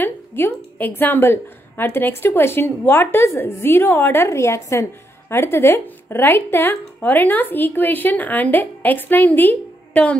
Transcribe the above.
Give example. அடுத்து next question, what is zero order reaction? அடுத்தது write the Arrhenius equation and explain the terms.